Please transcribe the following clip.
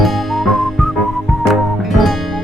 (no speech)